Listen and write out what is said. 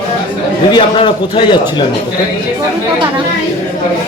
দিদি, আপনারা কোথায় যাচ্ছিলেন অটোতে? পাড়া।